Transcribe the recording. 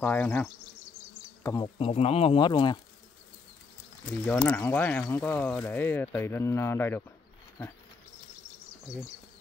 Tay không ha, cầm một nắm không hết luôn nha. Vì do nó nặng quá em không có để tùy lên đây được.